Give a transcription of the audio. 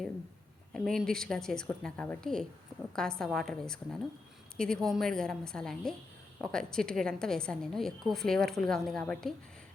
Main డిష్గా చేసుకుంటున్నా కాబట్టి కాస్త వాటర్ వేసుకున్నాను. ఇది హోమ్ మేడ్ గరం మసాలా అండి. ఒక చిటికెడంతా వేసాను నేను, ఎక్కువ ఫ్లేవర్ఫుల్గా ఉంది కాబట్టి.